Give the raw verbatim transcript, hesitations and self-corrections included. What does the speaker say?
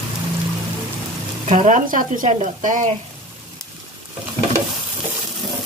Garam satu sendok teh.